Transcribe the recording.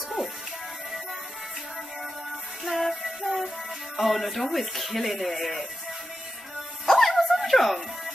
Cool. Love, love. Oh no, Dongho is killing it. Oh, it was Sojung.